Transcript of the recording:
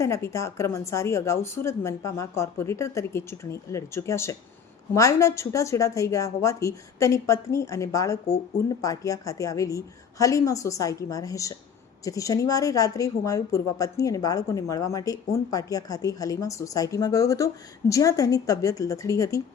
તેના પિતા અક્રમ અંસારી અગાઉ સુરત મનપામાં કોર્પોરેટર તરીકે ચૂંટણી લડી ચૂક્યા છે. હુમાયુના છૂટાછેડા થઈ ગયા હોવાથી તેની પત્ની અને બાળકો ઉન પાટિયા ખાતે આવેલી હલીમા સોસાયટીમાં રહે છે. જેથી શનિવારે રાત્રે હુમાયુ પૂર્વ પત્ની અને બાળકોને મળવા માટે ઉન પાટિયા ખાતે હલીમા સોસાયટીમાં ગયો હતો, જ્યાં તેની તબિયત લથડી હતી.